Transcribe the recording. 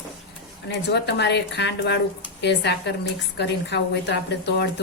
અને જો તમારે ખાંડવાળું કે સાકર મિક્સ કરીને ખાવું હોય તો આપણે તો અડધો.